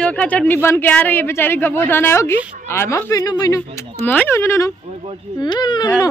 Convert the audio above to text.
चोखा चटनी बन के आ रही है बेचारी गबोधन होगी। आ बिनु बिनु मनु।